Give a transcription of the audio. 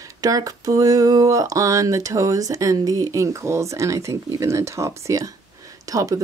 Dark blue on the toes and the ankles, and I think even the tops, yeah, top of the